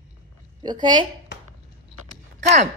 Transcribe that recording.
You okay? Come.